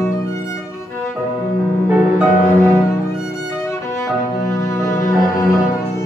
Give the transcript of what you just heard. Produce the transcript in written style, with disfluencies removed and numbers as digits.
(no speech)